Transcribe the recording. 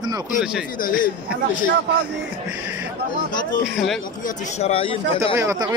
كل شيء. مفيدة كل شيء. البطن وتقوية الشرايين. وتقوية.